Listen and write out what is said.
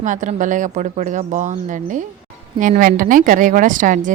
మాత్రం భలేగా పొడి పొడిగా బాగుందండి. నేను వెంటనే కర్రీ కూడా స్టార్ట్.